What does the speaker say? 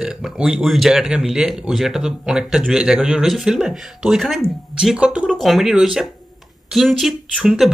ওই জায়গাটাকে মিলে, ওই জায়গাটা তো অনেকটা জায়গা জুড়ে রয়েছে ফিল্মে, তো ওইখানে যে কতগুলো কমেডি রয়েছে কিঞ্চিত শুনতে।